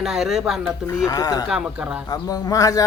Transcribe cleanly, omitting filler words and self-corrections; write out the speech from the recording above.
नाही रे बांधा, तुम्ही एकत्र काम करा. मग माझा.